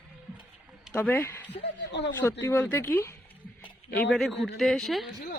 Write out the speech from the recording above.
তবে সত্যি বলতে কি, এইবারে ঘুরতে এসে।